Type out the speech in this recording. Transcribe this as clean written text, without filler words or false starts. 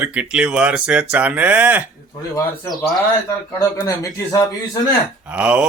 કેટલી વાર છે ચાને? થોડી વાર છે ભાઈ, તારે કડક અને મીઠી ચા પીવી છે ને? હા.